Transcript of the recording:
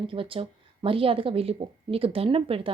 వచ్చావు? మర్యాదగా వెళ్ళిపో, నీకు దండం పెడతాను.